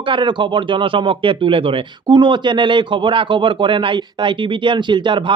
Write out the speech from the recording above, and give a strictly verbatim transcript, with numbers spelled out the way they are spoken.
প্রকারের খবর জনসমক্ষে তুলে ধরে। কোনো চ্যানেলেই খবরাখবর করে নাই, তাই টিভি টেন শিলচর।